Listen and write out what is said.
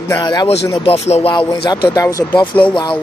Nah, that wasn't a Buffalo Wild Wings. I thought that was a Buffalo Wild